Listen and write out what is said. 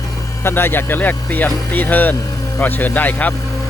ท่านใดอยากจะแลกเปลี่ยนตีเทิร์นก็เชิญได้ครับ